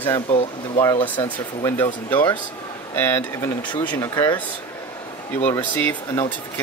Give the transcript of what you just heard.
Example, the wireless sensor for windows and doors, and if an intrusion occurs, you will receive a notification.